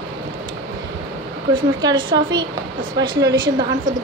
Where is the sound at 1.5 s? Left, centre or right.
Centre.